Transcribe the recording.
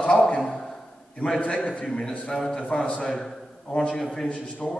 Talking, it may take a few minutes. I have to finally say, oh, aren't you going to finish your story?